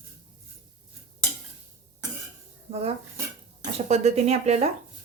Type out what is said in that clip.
बघा, अशा पद्धतीने आपल्याला.